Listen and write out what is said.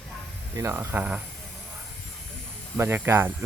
พี่น้องค่ะ บรรยากาศ